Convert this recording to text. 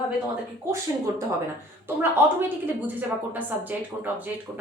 তোমাদেরকে কোশ্চেন করতে হবে না, তোমরা অটোমেটিক্যালি বুঝে যাবা কোনটা সাবজেক্ট, কোনটা অবজেক্ট, কোনটা।